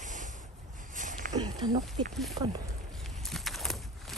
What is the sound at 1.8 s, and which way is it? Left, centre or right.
Speech, centre.